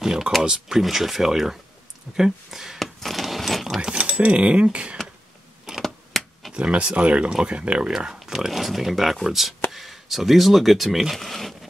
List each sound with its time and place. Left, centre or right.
0.0 s speech: centre
2.8 s a sound: centre
3.8 s speech: right
5.8 s power windows: centre
6.5 s speech: right; by 11.1 s centre
11.1 s speech: centre